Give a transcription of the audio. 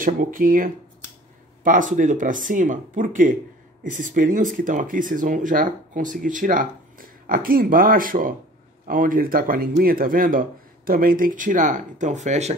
A boquinha, passa o dedo para cima, por quê? Esses pelinhos que estão aqui, vocês vão já conseguir tirar. Aqui embaixo, ó, onde ele tá com a linguinha, tá vendo, ó? Também tem que tirar. Então fecha.